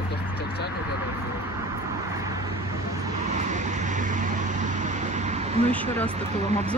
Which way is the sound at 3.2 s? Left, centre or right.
Centre.